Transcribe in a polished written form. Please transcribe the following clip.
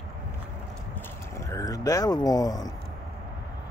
There's Dad with one.